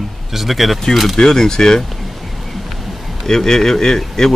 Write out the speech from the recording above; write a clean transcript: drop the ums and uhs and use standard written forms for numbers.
Just look at a few of the buildings here. It